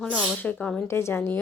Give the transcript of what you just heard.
হলো অবশ্যই কমেন্টে জানিও।